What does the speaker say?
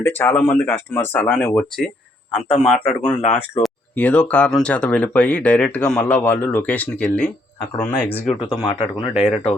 అంటే చాలామంది కస్టమర్స్ అలానే వచ్చి అంతా మాట్లాడుకుని లాస్ట్లో ఏదో కారణం చేత వెళ్ళిపోయి డైరెక్ట్గా మళ్ళీ వాళ్ళు లొకేషన్కి వెళ్ళి అక్కడ ఉన్న ఎగ్జిక్యూటివ్తో మాట్లాడుకుని డైరెక్ట్.